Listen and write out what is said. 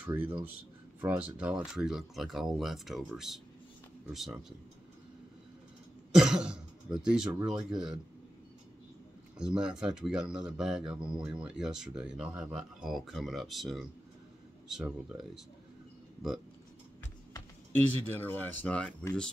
Tree. Those fries at Dollar Tree look like all leftovers or something. But these are really good. As a matter of fact, we got another bag of them when we went yesterday, and I'll have that haul coming up soon, several days. But easy dinner last night. We just